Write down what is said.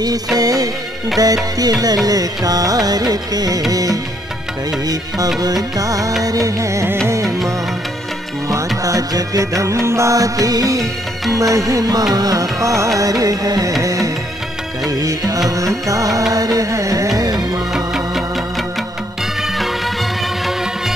से दैत्य ललकार के कई अवतार है माँ। माता जगदम्बा की महिमा पार है, कई अवतार है माँ।